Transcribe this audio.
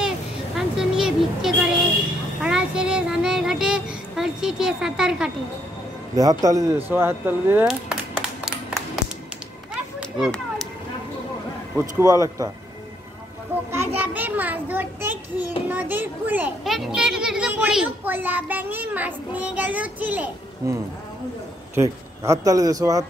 মাংস নিয়ে ভিক্ষে করে, পাড়া ছেড়ে ধানের ঘাটে, জল ছিটিয়ে সাঁতার কাটে। দে হাততালি দে, সবাই হাততালি দিয়ে। গুড। পুচকু বল একটা। খোকা যাবে মাছ ধরতে ক্ষীর নদীর কূলে, পড়ি। কোলা ব্যাঙে মাছ নিয়ে গেল চিলে। ঠিক, হাততালি দে সবাই। হাত।